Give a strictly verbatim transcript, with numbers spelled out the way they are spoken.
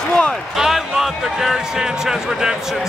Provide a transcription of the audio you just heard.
One. I love the Gary Sanchez redemption.